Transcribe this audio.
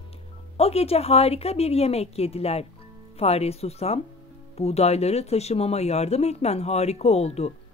O gece harika bir yemek yediler. Fare Susam, "Buğdayları taşımama yardım etmen harika oldu.